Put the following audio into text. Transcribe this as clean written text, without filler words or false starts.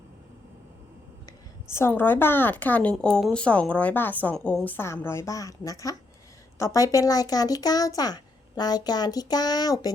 200 บาทค่ะ 1 องค์ 200 บาท 2 องค์ 300 บาทนะคะ ต่อไปเป็นรายการที่ 9จ้ะ รายการที่ 9 เป็น